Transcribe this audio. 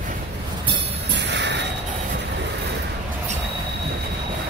(no speech)